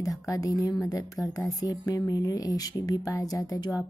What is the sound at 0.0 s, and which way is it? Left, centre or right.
Speech, left.